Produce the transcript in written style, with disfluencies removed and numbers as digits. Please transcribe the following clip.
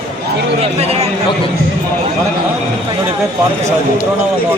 வணக்கம், என்னுடைய பேர் பார்த்தசாரதி. திருவண்ணாமலை.